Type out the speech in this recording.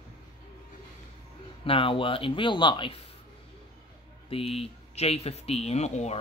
Now, in real life, the J-15, or